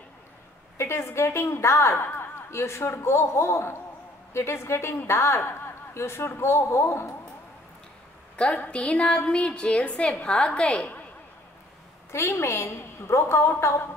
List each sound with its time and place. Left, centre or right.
0.7 s a woman's voice: left
2.0 s a man's voice: left
8.4 s a woman's voice: centre
12.1 s a woman's voice: left